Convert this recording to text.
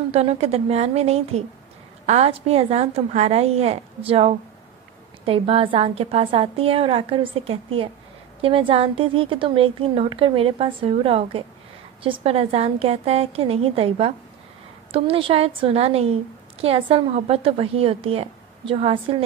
तुम दोनों के दरमियान में नहीं थी। आज भी अज़ान तुम्हारा ही है, जाओ। तैयबा अज़ान के पास आती है और आकर उसे कहती है कि मैं जानती थी कि तुम एक दिन लौट कर मेरे पास ज़रूर आओगे। जिस पर अज़ान कहता है कि नहीं तैयबा, तुमने शायद सुना नहीं कि असल मोहब्बत तो वही होती है जो हासिल।